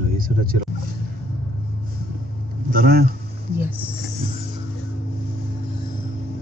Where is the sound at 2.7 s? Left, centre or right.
Right.